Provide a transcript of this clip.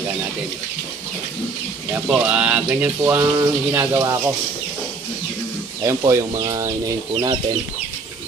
Natin. Ayan po, ganyan po ang ginagawa ko. Ayan po yung mga inahin po natin.